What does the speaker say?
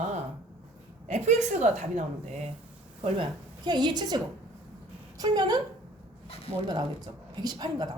fx가 답이 나오는데 그 얼마야? 그냥 2의 7제곱 풀면은 뭐 얼마 나오겠죠? 128인가.